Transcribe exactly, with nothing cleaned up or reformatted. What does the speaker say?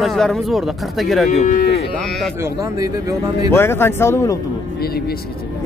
Obunachilarimiz borda, qirqta kerak deyapti. Bittasi u yoqdan deydi, bu yoqdan deydi. Boyaga qancha savdo bo'lyapti bu? Ellik beshgacha.